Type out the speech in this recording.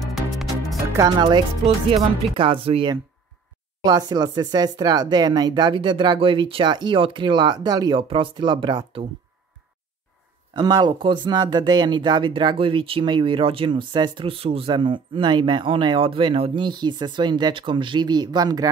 Kanal Eksplozija vam prikazuje. Oglasila se sestra Dejana i Davida Dragojevića i otkrila da li je oprostila bratu. Malo ko zna da Dejan i David Dragojević imaju i rođenu sestru Suzanu. Naime, ona je odvojena od njih i sa svojim dečkom živi van granica.